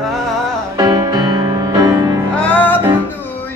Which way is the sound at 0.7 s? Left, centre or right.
Centre.